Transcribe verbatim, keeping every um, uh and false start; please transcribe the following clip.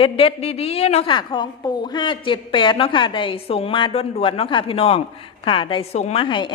ด็ดๆดีๆเนาะค่ะ ของปู่ห้าเจ็ดแปดเนาะค่ะ ได้ส่งมาด่วนๆเนาะค่ะพี่น้องค่ะ ได้ส่งมาให้